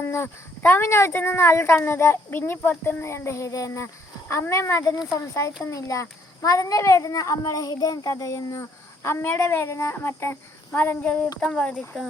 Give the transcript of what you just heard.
തമിഴ്നാട്ടിൽ നാല് തന്നത് പിന്നി പൊത്തുന്ന രണ്ട് ഹൃദയം. അമ്മയും മകനും സംസാരിക്കുന്നില്ല. മകന്റെ വേദന അമ്മയുടെ ഹൃദയം തടയുന്നു. അമ്മയുടെ വേദന മകന്റെ വൃത്തം വർദ്ധിക്കുന്നു.